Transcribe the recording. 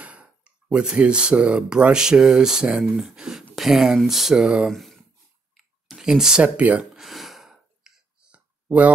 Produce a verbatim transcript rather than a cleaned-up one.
with his uh, brushes and pens uh, in sepia. Well,